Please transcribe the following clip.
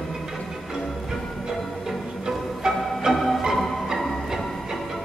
(no speech)